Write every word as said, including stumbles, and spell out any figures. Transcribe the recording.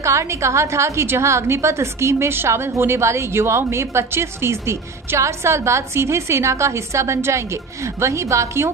सरकार ने कहा था कि जहां अग्निपथ स्कीम में शामिल होने वाले युवाओं में पच्चीस फीसदी चार साल बाद सीधे सेना का हिस्सा बन जाएंगे, वहीं बाकियों।